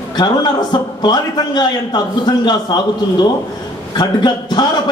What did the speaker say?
కరుణరస ప్లావితంగా ఎంత అద్భుతంగా సాగుతుందో, ఖడ్గధార.